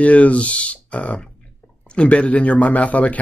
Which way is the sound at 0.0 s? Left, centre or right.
Left.